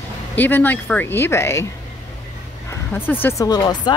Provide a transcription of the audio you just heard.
Even like for eBay. This is just a little aside.